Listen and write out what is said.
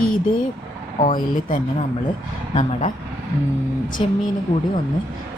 ഇതേ ഓയിലിൽ തന്നെ നമ്മൾ നമ്മുടെ ചെമ്മീൻ കൂടി ഒന്ന്